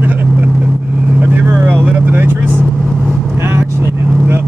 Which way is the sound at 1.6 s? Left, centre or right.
Right.